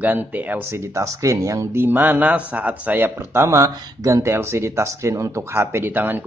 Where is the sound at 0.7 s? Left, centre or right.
Right.